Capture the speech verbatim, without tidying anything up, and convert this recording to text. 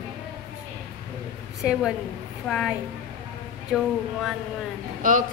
Seven five two one one. Okay.